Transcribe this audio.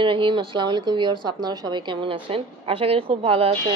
রহিম। আসসালামু আলাইকুম ভিউয়ার্স, আপনারা সবাই কেমন আছেন? আশা করি খুব ভালো আছেন।